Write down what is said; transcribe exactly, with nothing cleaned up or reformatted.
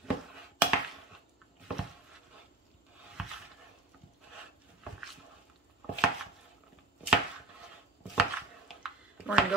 We're gonna go